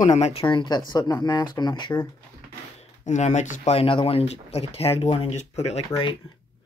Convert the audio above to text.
And I might turn to that Slipknot mask, I'm not sure. And then I might just buy another one, like a tagged one, and just put it like right.